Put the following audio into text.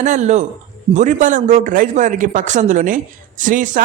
తెనాలిలో బుర్రిపాలెం రోడ్ రైతు బజార్కి పక్క సందులోనే శ్రీ.